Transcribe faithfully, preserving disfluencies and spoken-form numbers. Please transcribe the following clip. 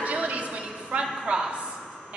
Agility is when you front cross.